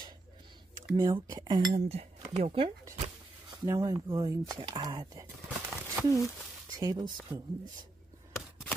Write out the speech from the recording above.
Milk and yogurt. Now I'm going to add 2 tablespoons.